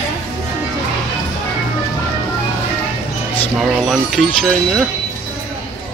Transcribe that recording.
Tomorrowland keychain there.